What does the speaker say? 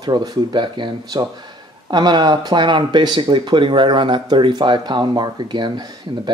Throw the food back in. So I'm going to plan on basically putting right around that 35-pound mark again in the